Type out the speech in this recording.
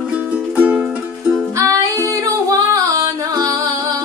I don't wanna.